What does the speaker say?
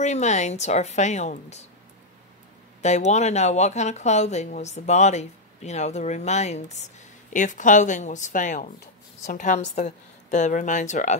Remains are found. They want to know what kind of clothing was the body, you know, the remains, if clothing was found. Sometimes the remains are